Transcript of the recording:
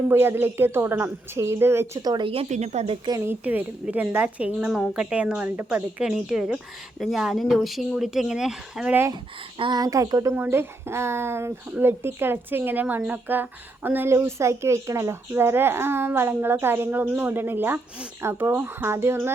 പോയി അതിലേക്ക് തൊടണം. ചെയ്ത് വെച്ച് തുടങ്ങിയാൽ പിന്നെ പതുക്കെ എണീറ്റ് വരും. ഇവരെന്താ ചെയ്യുന്നത് നോക്കട്ടെ എന്ന് പറഞ്ഞിട്ട് പതുക്കെ എണീറ്റ് വരും. ഞാനും ജോഷിയും കൂടിയിട്ട് ഇങ്ങനെ അവിടെ കൈക്കോട്ടും കൊണ്ട് വെട്ടിക്കിളച്ച് ഇങ്ങനെ മണ്ണൊക്കെ ഒന്ന് ലൂസാക്കി വെക്കണമല്ലോ. വേറെ വളങ്ങളോ കാര്യങ്ങളോ ഒന്നും ഇടണില്ല. അപ്പോൾ ആദ്യം ഒന്ന്.